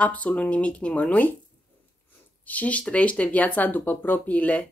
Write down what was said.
absolut nimic nimănui și își trăiește viața după propriile